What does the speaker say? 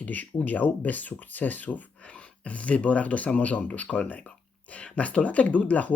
Kiedyś udział bez sukcesów w wyborach do samorządu szkolnego. Nastolatek był dla